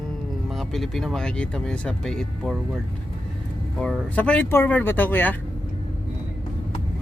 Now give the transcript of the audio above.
Mga Pilipino, makikita mo yun sa Pay It Forward. Or sa Pay It Forward ba to, kuya?